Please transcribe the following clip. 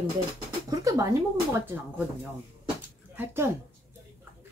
근데 그렇게 많이 먹은 것 같진 않거든요. 하여튼.